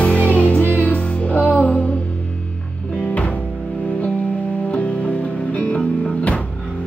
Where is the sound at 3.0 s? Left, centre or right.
Left.